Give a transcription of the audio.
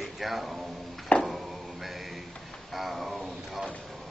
Ong Tho Mei, Aong Tho.